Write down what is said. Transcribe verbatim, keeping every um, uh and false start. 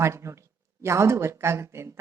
ಮಾಡಿ ನೋಡಿ ಯಾವುದು ವರ್ಕ್ ಆಗುತ್ತೆ ಅಂತ.